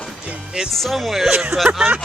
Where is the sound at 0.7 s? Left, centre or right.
Centre.